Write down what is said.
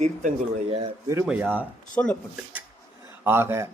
தீர்த்தங்களுடைய பெருமையா சொல்லப்பட்டிருக்கு. ஆக